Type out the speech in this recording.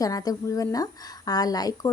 জানাতে ভুলবেন না, আর লাইক।